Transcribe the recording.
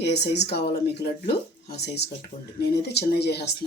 ఏ size కావాలో మీకు లడ్లు ఆ సైజు కట్టుకోండి. నేనైతే చిన్నవి చేసేస్తున్నాను.